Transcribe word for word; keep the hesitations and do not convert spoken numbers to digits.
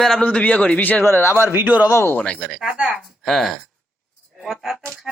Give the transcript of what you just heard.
আর আপনি যদি বিয়ে করি, বিশ্বাস করেন আমার ভিডিওর অভাব হবো না একবারে। দাদা। হ্যাঁ। কথা তো।